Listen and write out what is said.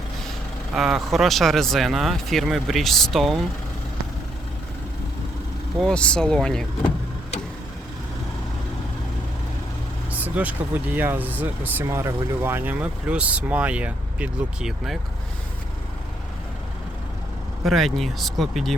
Хороша резина фірми Bridgestone. По салоні. Сідушка водія з усіма регулюваннями, плюс має підлокітник. Передні склопідіймачі.